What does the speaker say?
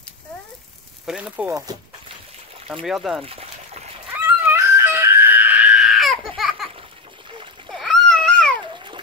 Put it in the pool. I'm be all done.